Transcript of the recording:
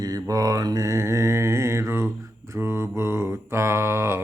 জীবনের ধ্রুব।